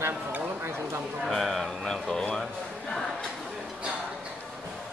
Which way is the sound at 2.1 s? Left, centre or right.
Centre.